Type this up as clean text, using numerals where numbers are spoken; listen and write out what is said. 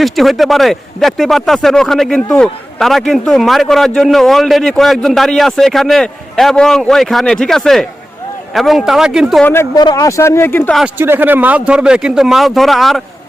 বৃষ্টি হইতে পারে। দেখতে পারতাছেন ওখানে কিন্তু তারা কিন্তু মার করার জন্য অলরেডি কয়েকজন দাঁড়িয়ে আছে এখানে এবং ওইখানে, ঠিক আছে। এবং তারা কিন্তু অনেক বড় আশা নিয়ে কিন্তু আসছিল এখানে মাছ ধরবে, কিন্তু মাছ ধরা আর